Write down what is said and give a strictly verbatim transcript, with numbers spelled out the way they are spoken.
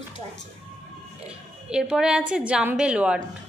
এরপরে আছে jumble word.